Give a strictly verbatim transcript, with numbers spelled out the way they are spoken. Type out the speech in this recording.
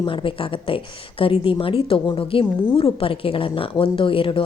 ಮಾಡಬೇಕಾಗತ್ತೆ. ಖರೀದಿ ಮಾಡಿ ತೊಗೊಂಡೋಗಿ ಮೂರು ಪೊರಕೆಗಳನ್ನು, ಒಂದು, ಎರಡು.